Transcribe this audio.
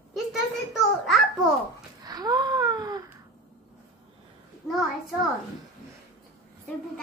Esto es todo apple. No, it's on.